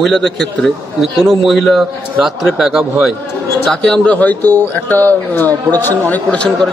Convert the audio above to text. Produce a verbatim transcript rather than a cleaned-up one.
মহিলাদের ক্ষেত্রে যদি কোনো মহিলা রাত্রে প্যাক আপ হয়, তাকে আমরা হয়তো একটা প্রোটেকশন, অনেক প্রোটেকশন করার।